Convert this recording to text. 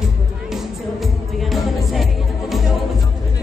Till then, we got nothing to say, nothing to do.